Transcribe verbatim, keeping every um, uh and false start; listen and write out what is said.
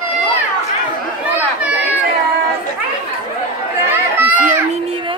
Mini.